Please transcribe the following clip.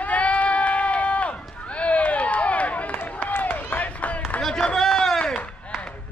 We got Jeffrey!